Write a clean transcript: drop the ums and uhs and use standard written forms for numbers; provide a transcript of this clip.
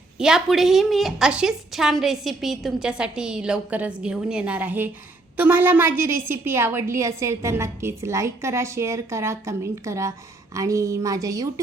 यापुढेही मी अशीच छान रेसिपी तुमच्यासाठी लवकरच घेऊन येणार आहे. तुम्हाला माझी रेसिपी आवडली असेल तर नक्कीच लाईक करा, शेअर करा, कमेंट करा आणि माझ्या यूट्यूब.